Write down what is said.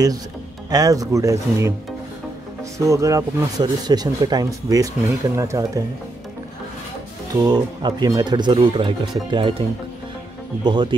Is as good as new. So अगर आप अपना सर्विस स्टेशन पे टाइम वेस्ट नहीं करना चाहते हैं तो आप ये मेथड ज़रूर ट्राई कर सकते हैं। I think बहुत ही।